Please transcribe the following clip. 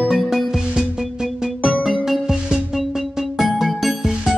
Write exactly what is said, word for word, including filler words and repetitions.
(no speech)